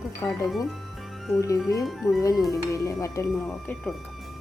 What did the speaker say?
കടുകും ഉലുവയും മുഴുവൻ ഉലുവയിലെ വറ്റൽമുളകൊക്കെ ഇട്ട് കൊടുക്കാം.